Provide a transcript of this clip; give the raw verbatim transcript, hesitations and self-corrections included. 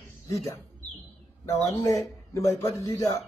Leader, na wanne ni my party leader.